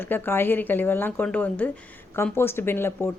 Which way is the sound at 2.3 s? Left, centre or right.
Left.